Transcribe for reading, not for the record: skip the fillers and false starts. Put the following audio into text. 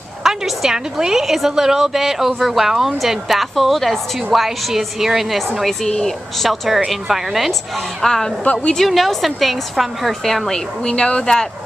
Understandably, is a little bit overwhelmed and baffled as to why she is here in this noisy shelter environment. But we do know some things from her family. We know that